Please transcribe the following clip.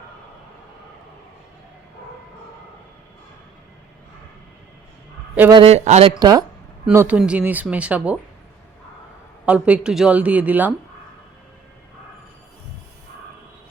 এবারে আরেকটা নতুন জিনিস মেশাবো। অল্প একটু জল দিয়ে দিলাম।